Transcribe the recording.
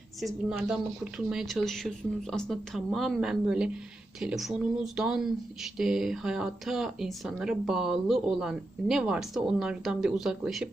Siz bunlardan mı kurtulmaya çalışıyorsunuz? Aslında tamamen böyle telefonunuzdan işte hayata, insanlara bağlı olan ne varsa onlardan bir uzaklaşıp.